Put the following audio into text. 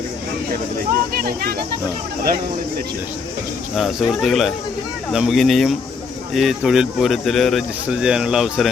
കേരളത്തിലേക്ക് നോക്കുക. അതാണ് നമ്മുടെ ലക്ഷ്യം. സുഹൃത്തുക്കളെ, നമുക്കിനിയും ഈ തൊഴിൽ പൂരത്തിൽ രജിസ്റ്റർ ചെയ്യാനുള്ള അവസരം.